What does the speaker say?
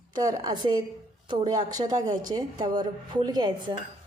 तर असे थोडे अक्षता घ्यायचे, त्यावर फूल घ्यायचं.